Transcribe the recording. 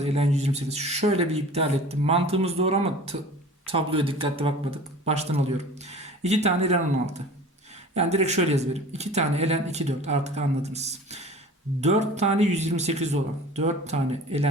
Ln 128. Şöyle bir iptal ettim. Mantığımız doğru ama tabloya dikkatli bakmadık. Baştan alıyorum. 2 tane ln 16. Yani direkt şöyle yazıyorum. 2 tane ln 2 4, artık anladınız. 4 tane 128 olan. 4 tane ln.